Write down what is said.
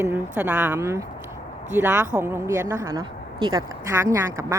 นสนาม กีฬาของโรงเรียนเนาะค่ะเนาะนี่ก็ทางยางกลับบ้าน